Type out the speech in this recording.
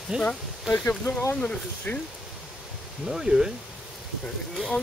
Ja, ik heb nog andere gezien. Mooi hoor. Ik heb nog.